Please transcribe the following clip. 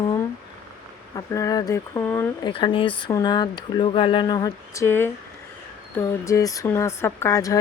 আপনারা দেখুন, এখানে সোনার ধুলো গালানো হচ্ছে। তো যে সোনার সব কাজ হয়।